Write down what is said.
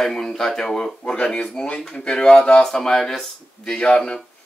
Imunitatea organismului în perioada asta, mai ales de iarnă.